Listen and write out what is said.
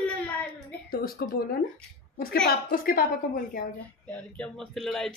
तो उसको बोलो ना, उसके पापा को बोल के आओ जाओ। यार क्या मस्त लड़ाई।